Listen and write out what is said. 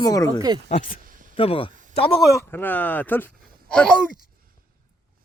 먹으라 그래. 오케이. 더 먹어. 짜먹어요. 하나, 둘. 어우.